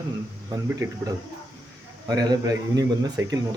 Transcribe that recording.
ಬಂದ್ಬಿಟ್ಟು ಇಟ್ಬಿಡೋದು. ಅವರೆಲ್ಲ ಬೆಳಗ್ಗೆ ಈವ್ನಿಂಗ್ ಬಂದ್ಮೇಲೆ ಸೈಕಲ್ ನೋಡ್ತಾರೆ.